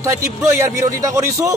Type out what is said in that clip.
তীব্ৰ ইয়াৰ বিৰোধিতা কৰিছোঁ।